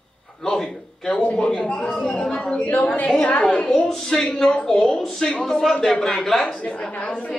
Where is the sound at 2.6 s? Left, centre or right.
Left.